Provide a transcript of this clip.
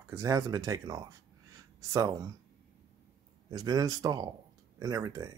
Because it hasn't been taken off. So it's been installed and everything.